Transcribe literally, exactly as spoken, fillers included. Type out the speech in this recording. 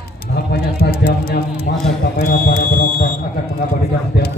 Nampaknya tajamnya mata kamera para penonton akan mengabadikan setiap.